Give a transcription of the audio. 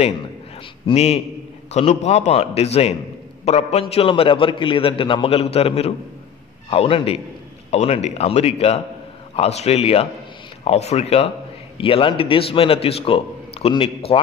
నీ కనుపాప డిజైన్ ప్రపంచంలో మరి ఎవరికి లేదంటే నమ్మగలుగుతారా మీరు? అవునండి, అవునండి. అమెరికా, ఆస్ట్రేలియా, ఆఫ్రికా ఎలాంటి దేశమైనా తీసుకో, కొన్ని.